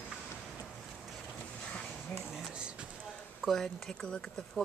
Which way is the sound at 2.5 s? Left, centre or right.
Centre.